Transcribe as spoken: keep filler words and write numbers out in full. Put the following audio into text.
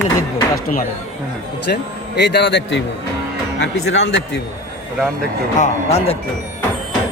জিতবো কাস্টমারে, বুঝছেন? এই দ্বারা দেখতে হইব আর পিছে রান দেখতে হইব। রান দেখতে হবে। হ্যাঁ, রান দেখতে হইব।